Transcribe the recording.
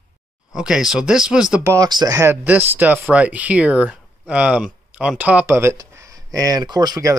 Okay, so this was the box that had this stuff right here on top of it. And of course we got a